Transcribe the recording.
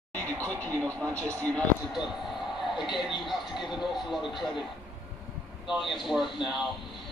Quickly enough, Manchester United, but again, you have to give an awful lot of credit. Knowing its worth now.